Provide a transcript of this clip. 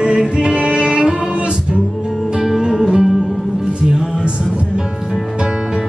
Deus podia Santem.